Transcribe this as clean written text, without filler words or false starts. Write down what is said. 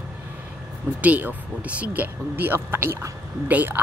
Mag-day off ko. Di sige, mag-day off tayo. Day off.